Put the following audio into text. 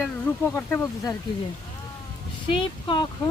রূপক অর্থে বলতেছে আর কি, যে শিব কখন।